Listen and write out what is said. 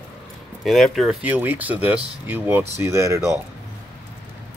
And after a few weeks of this, you won't see that at all.